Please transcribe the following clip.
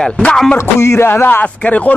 Qac markuu yidhaahdaa askari.